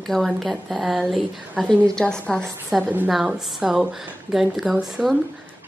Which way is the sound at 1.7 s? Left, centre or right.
Centre.